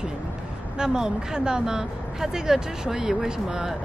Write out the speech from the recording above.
群。那么我们看到呢，它这个之所以为什么？